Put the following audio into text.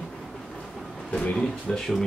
Okay, ready? Just show me.